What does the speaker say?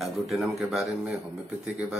Abrotanum के बारे में, होम्योपैथी के बारे।